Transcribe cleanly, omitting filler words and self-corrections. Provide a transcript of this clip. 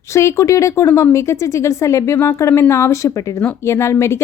ശ്രീകുട്ടിയുടെ കുടുംബം മികച്ച ചികിത്സ ലഭ്യമാക്കണമെന്നാവശ്യപ്പെട്ടിരുന്നു. എന്നാൽ മെഡിക്കൽ